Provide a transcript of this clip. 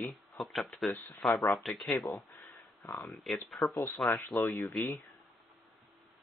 hooked up to this fiber optic cable. It's purple slash low UV.